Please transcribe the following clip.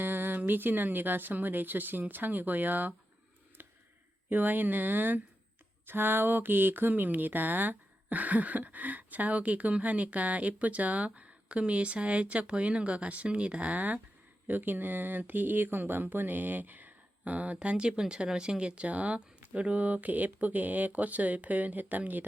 미진 언니가 선물해 주신 창이고요. 이 아이는 자옥이 금입니다. 자옥이 금 하니까 예쁘죠? 금이 살짝 보이는 것 같습니다. 여기는 DE 공반분의 단지분처럼 생겼죠. 이렇게 예쁘게 꽃을 표현했답니다.